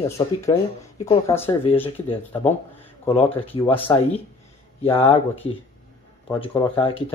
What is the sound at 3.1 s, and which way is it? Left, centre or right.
Speech, left.